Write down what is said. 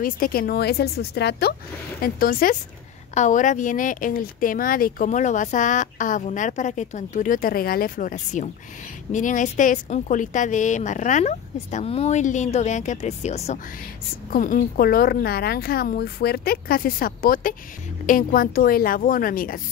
Viste que no es el sustrato, entonces ahora viene en el tema de cómo lo vas a abonar para que tu anturio te regale floración. Miren, este es un colita de marrano, está muy lindo, vean qué precioso, es con un color naranja muy fuerte, casi zapote. En cuanto al abono, amigas,